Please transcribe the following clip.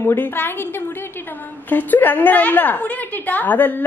മുടി പ്രാങ്കിന്റെ മുടി വെട്ടിട്ടാ മാം. കച്ചൂരി അങ്ങനല്ല, മുടി വെട്ടിട്ടാ. അതല്ല.